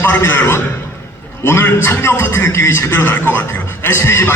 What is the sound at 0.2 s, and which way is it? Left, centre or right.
Speech, left.